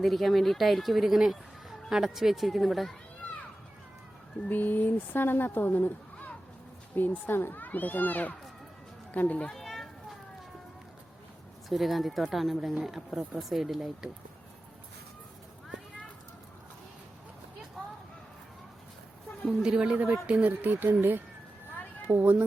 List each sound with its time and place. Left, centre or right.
0.0 s speech: centre
4.4 s speech: left
9.5 s a sound: centre
11.7 s speech: centre
19.5 s a woman's voice: centre; by 22.4 s right